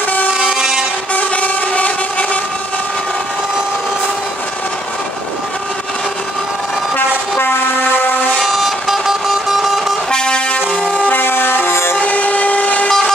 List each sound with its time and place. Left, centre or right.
0.3 s vehicle: right
1.1 s vehicle: left
7.3 s train: left
8.4 s vehicle: centre
10.1 s vehicle: left
11.1 s a sound: left
11.9 s train: left